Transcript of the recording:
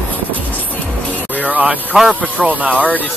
We are on car patrol now. Already.